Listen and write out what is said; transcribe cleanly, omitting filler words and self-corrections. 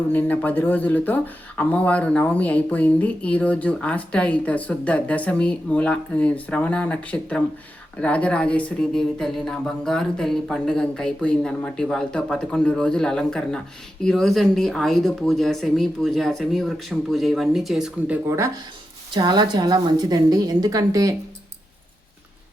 నిన్న 10 రోజులతో అమ్మవారు నవమి అయిపోయింది. ఈరోజు ఆష్టాయిత శుద్ధ దశమి మూల శ్రవణ నక్షత్రం రాజరాజేశ్వరి దేవి తల్లి నా బంగారు తల్లి పండుగ ఇంక అయిపోయింది అనమాట. ఇవాళతో 11 రోజుల అలంకరణ. ఈ రోజండి ఆయుధ పూజ, శమీ పూజ, శమీ వృక్షం పూజ ఇవన్నీ చేసుకుంటే కూడా చాలా చాలా మంచిదండి. ఎందుకంటే